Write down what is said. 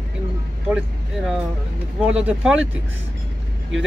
In the world of the politics. If